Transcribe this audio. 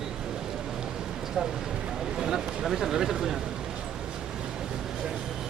Ramesh, Ramesh.